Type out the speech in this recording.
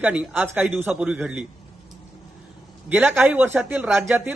ठिकाणी आज काही दिवसापूर्वी घडली. गेल्या काही वर्षातील राज्यातील.